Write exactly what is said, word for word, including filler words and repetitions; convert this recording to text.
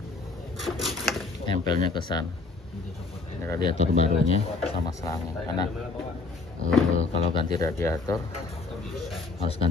Nempelnya ke sana. Ini radiator barunya sama selangnya, karena eh, kalau ganti radiator harus ganti.